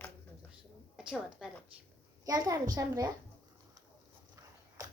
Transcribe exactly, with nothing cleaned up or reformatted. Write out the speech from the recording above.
Dursun. Açamadım, ben açayım. Gel tanem sen buraya.